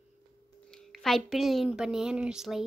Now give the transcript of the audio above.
5 billion bananas later.